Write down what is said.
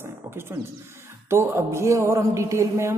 हैं। Okay students, तो अब ये और हम डिटेल में हम।